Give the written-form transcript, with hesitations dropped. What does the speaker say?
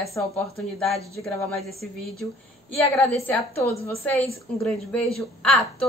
Essa oportunidade de gravar mais esse vídeo e agradecer a todos vocês. Um grande beijo a todos.